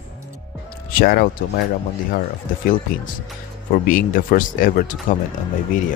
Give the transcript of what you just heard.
Shout out to Myra Mondihar of the Philippines for being the first ever to comment on my video.